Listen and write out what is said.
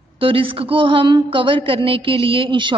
तो रिस्क को हम कवर करने के लिए।